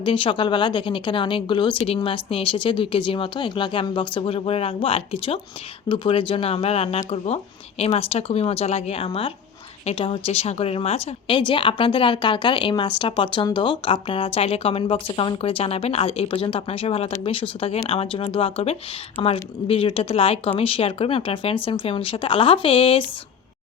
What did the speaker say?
দিন সকালবেলা দেখেন এখানে অনেকগুলো সিডিং মাছ নিয়ে এসেছে 2 কেজির মতো। এগুলোকে আমি বক্সে ভরে ভরে রাখবো, আর কিছু দুপুরের জন্য আমরা রান্না করব। এই মাছটা খুবই মজা লাগে আমার। এটা হচ্ছে সাগরের মাছ। এই যে আপনাদের আর কার কার এই মাছটা পছন্দ, আপনারা চাইলে কমেন্ট বক্সে কমেন্ট করে জানাবেন। আর এই পর্যন্ত আপনারা সবাই ভালো থাকবেন, সুস্থ থাকবেন, আমার জন্য দোয়া করবেন। আমার ভিডিওটাতে like, comment, share করবেন আপনার ফ্রেন্ডস অ্যান্ড ফ্যামিলির সাথে। আল্লাহ হাফেজ।